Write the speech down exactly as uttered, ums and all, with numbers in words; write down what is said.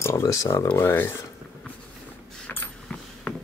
All this out of the way.